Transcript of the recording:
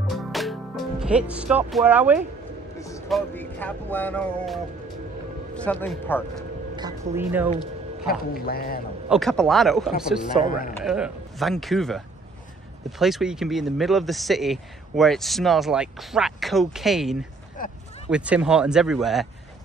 Pit stop, where are we? This is called the Capilano something Park. Capilano Park. Capilano. Oh, Capilano. I'm so sorry. Vancouver. The place where you can be in the middle of the city where it smells like crack cocaine with Tim Hortons everywhere.